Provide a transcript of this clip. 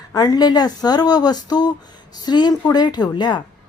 आणलेल्या सर्व वस्तू श्रींपुढे ठेवल्या.